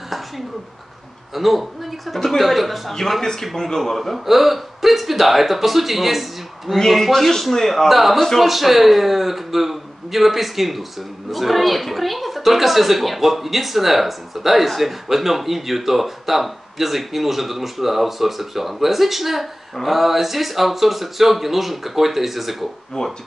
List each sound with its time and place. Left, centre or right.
1.3 s a man's voice: centre
2.1 s a man's voice: centre
2.4 s a man's voice: centre
2.9 s a man's voice: centre
4.3 s a man's voice: centre
6.9 s a man's voice: centre
7.9 s a man's voice: centre
23.0 s speech: left